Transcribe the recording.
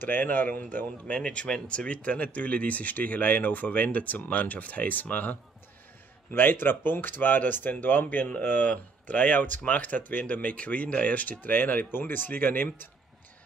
Trainer und Management und so weiter natürlich diese Sticheleien auch verwendet, um die Mannschaft heiß zu machen. Ein weiterer Punkt war, dass den Dornbirn Tryouts gemacht hat, wenn der McQueen, der erste Trainer, die Bundesliga nimmt.